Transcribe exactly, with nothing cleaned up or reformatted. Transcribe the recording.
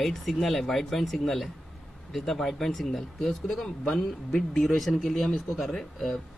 Signal है, wide band signal है, it is the wide band signal. तो इसको देखो, one bit duration के लिए हम इसको कर रहे हैं।